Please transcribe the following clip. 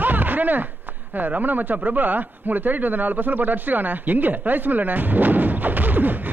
ரமணா மச்சான் பிரபா உங்களை தேடிட்டு வந்த 4 பசங்களை போட்டு அடிச்சுக்கானே. எங்க? ரைஸ் மில்லண்ணே.